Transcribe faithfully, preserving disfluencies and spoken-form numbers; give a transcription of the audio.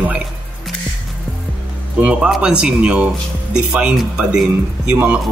White. Kung mapapansin nyo, defined pa din yung mga